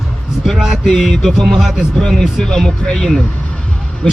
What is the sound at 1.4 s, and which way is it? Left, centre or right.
Speech, centre.